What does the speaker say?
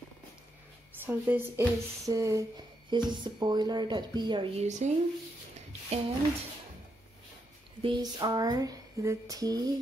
So this is the boiler that we are using, and these are the tea.